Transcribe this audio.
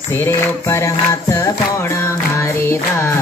सिर उप्पर हत्थ पौना हरि दा।